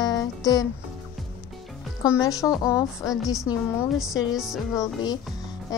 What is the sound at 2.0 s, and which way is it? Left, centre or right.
Speech, centre.